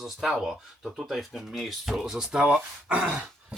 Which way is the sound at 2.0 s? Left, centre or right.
Centre.